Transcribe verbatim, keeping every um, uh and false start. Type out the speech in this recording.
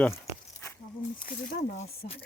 Ha, bu mısırı da mı alsak?